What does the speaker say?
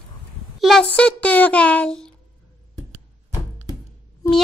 La sauterelle.